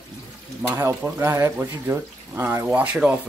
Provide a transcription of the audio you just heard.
My helper, go ahead. What you do? All right, wash it off.